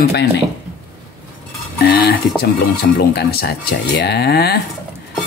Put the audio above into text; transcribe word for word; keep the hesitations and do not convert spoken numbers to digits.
Pene. Nah, dicemplung-cemplungkan saja ya.